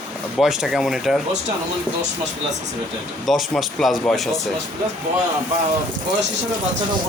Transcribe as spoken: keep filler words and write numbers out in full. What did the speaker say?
বয়সটা কেমন এটার? বয়সটা আনুমানিক দশ মাস প্লাস আছে বেটা এটা। দশ মাস প্লাস বয়স আছে। দশ মাস প্লাস বয়স হিসাবে বাচ্চাটা।